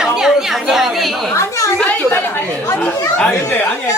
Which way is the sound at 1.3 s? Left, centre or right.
Left.